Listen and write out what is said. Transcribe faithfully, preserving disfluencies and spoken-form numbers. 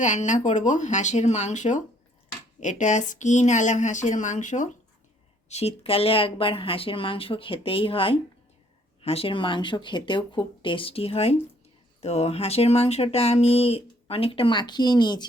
রান্না করব হাঁসের মাংস। এটা স্কিন আলা হাঁসের মাংস। শীতকালে একবার হাঁসের মাংস খেতেই হয়। হাঁসের মাংস খেতেও খুব টেস্টি হয়। তো হাঁসের মাংসটা আমি অনেকটা মাখিয়ে নিয়েছি।